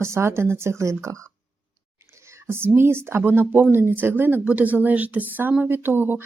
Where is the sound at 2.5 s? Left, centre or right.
Right.